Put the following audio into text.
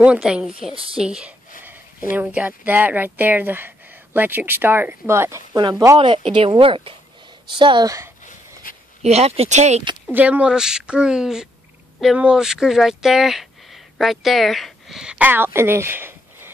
One thing you can't see. And then we got that right there, the electric start. But when I bought it, it didn't work. So you have to take them little screws right there, out, and then